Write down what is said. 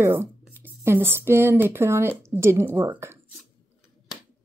And the spin they put on it didn't work.